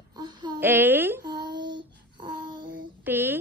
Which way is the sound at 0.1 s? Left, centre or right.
Centre.